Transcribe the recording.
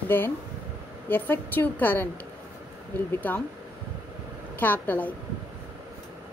Then effective current will become capital I.